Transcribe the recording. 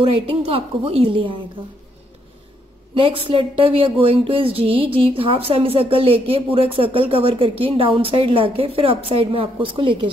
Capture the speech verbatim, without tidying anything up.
Writing, तो आपको वो ईजिली आएगा। Next letter we are going to is G. G half semi circle लेके पूरा एक सर्कल कवर करके डाउन साइड लाके फिर अप साइड में आपको उसको लेके।